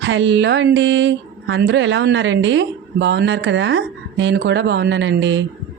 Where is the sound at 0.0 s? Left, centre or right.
Right.